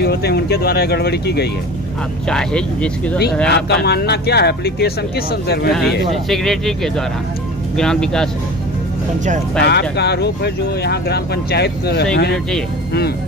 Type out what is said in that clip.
होते हैं उनके द्वारा गड़बड़ी की गई है। आप चाहे जिसके नहीं, आपका मानना क्या है, एप्लीकेशन किस संदर्भ में दी है? सेक्रेटरी के द्वारा, ग्राम विकास पंचायत। आपका आरोप है जो यहाँ ग्राम पंचायत सेक्रेटरी।